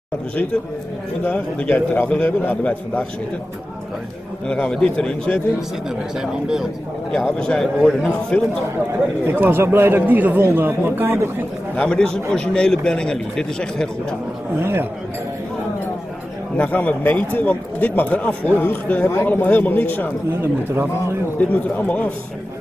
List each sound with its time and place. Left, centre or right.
1.2 s a man's voice: centre
4.5 s a man's voice: centre
6.1 s speech: centre
7.3 s a man's voice: centre
9.2 s a man's voice: right
11.7 s a man's voice: centre
14.6 s speech: right
16.5 s a man's voice: centre
21.4 s a man's voice: centre